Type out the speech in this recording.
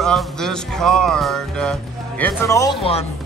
Of this card. It's an old one.